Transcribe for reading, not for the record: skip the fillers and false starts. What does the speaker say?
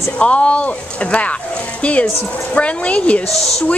All that. He is friendly, he is sweet.